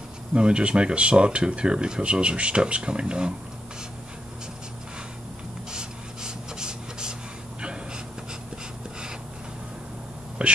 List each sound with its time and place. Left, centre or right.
0.3 s speech: centre
5.7 s filing: centre
10.4 s whispering: right